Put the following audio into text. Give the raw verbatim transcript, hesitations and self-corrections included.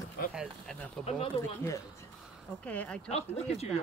Has enough of both of the Another one. kids. Okay, I took three Oh, look at you. of them.